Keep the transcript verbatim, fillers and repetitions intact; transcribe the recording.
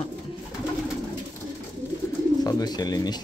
S-a dus el liniștit.